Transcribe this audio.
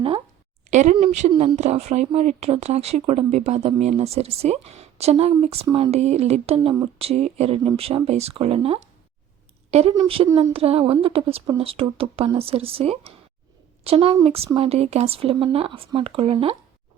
2 ನಿಮಿಷದ ನಂತರ ಫ್ರೈ ಮಾಡಿಟ್ಟಿರೋ ದ್ರಾಕ್ಷಿ, ಗೋಡಂಬಿ, ಬಾದಾಮಿಯನ್ನು ಸೇರಿಸಿ ಚೆನ್ನಾಗಿ ಮಿಕ್ಸ್ ಮಾಡಿ ಲಿಡ್ಡನ್ನು ಮುಚ್ಚಿ 2 ನಿಮಿಷ ಬೇಯಿಸ್ಕೊಳ್ಳೋಣ. 2 ನಿಮಿಷದ ನಂತರ 1 ಟೇಬಲ್ ಸ್ಪೂನಷ್ಟು ತುಪ್ಪನ ಸೇರಿಸಿ ಚೆನ್ನಾಗಿ ಮಿಕ್ಸ್ ಮಾಡಿ ಗ್ಯಾಸ್ ಫ್ಲೇಮನ್ನು ಆಫ್ ಮಾಡ್ಕೊಳ್ಳೋಣ.